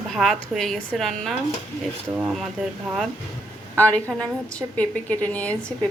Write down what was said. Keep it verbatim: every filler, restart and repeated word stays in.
ভাত হয়ে গেছে রান্না, এই তো আমাদের ভাত। আর এখানে আমি হচ্ছে পেঁপে কেটে নিয়েছি।